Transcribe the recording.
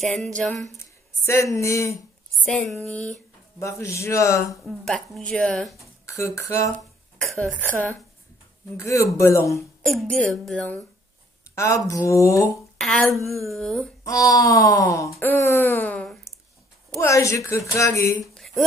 Sɛnjɔm. Sɛnni. Sɛnni. Bakjʉa. Bakjʉa. Khəkha. Khəkha. Ngʉ́ bəlɔŋ. Ngʉ́ bəlɔŋ. A bu. A bu. Ɔn. Ɔn. Wú a jʉ khəkha gí? Wú.